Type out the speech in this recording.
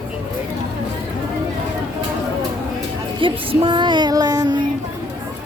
Keep smiling.